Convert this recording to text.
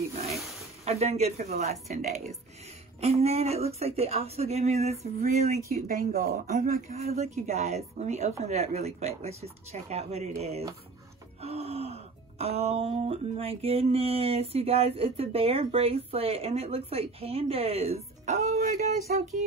Night. I've done good for the last 10 days. And then it looks like they also gave me this really cute bangle. Oh my God, look you guys. Let me open it up really quick. Let's just check out what it is. Oh my goodness, you guys, it's a bear bracelet and it looks like pandas. Oh my gosh, how cute.